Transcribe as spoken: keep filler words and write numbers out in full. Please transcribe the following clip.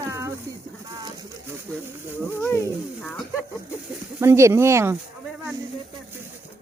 โอเค มันเย็นแห้ง